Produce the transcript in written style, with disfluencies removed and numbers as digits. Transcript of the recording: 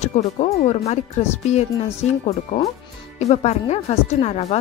கொடுக்கும், ஒரு மாதிரி கிறிஸ்பினஸையும் கொடுக்கும். இப்போ பாருங்கள், ஃபஸ்ட்டு நான் ரவா.